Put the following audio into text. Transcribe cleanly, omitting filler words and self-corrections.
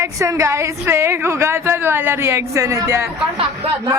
Reaction guys, fake, उगाच वाला reaction आहे त्या. टाकतो आता.